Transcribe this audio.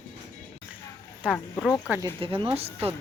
Так, брокколі 90.